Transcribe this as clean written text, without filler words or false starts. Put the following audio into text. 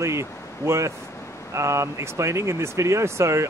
Worth explaining in this video, so